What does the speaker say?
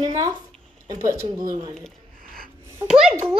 In your mouth and put some glue on it. Put glue.